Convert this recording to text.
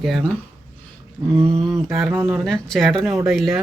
കാരണമെന്ന് പറഞ്ഞാൽ ചേട്ടനും ഇവിടെ ഇല്ല.